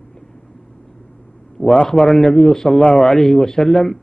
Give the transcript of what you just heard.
وأخبر النبي صلى الله عليه وسلم.